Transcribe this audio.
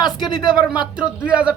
আজকে নিতে পারেন মাত্র 2000।